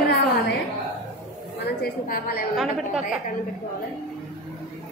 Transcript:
రావాలి. మనం చేసిన పాపాలు ఏమైనా దండం పెట్టుకోవాలి.